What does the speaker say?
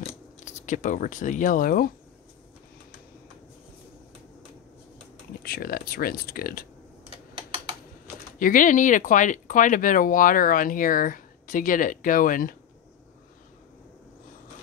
Skip over to the yellow. Make sure that's rinsed good. You're going to need quite a bit of water on here to get it going.